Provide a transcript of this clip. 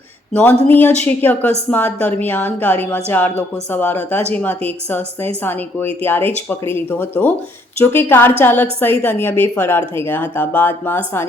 નોંધનીય છે કે અકસ્માત દરમિયાન ગાડીમાં ચાર લોકો સવાર હતા, જેમાંથી એક શખ્સને સ્થાનિકોએ ત્યારે જ પકડી લીધો હતો. જોકે કાર ચાલક સહિત અન્ય બે ફરાર થઈ ગયા હતા. બાદમાં સ્થાનિક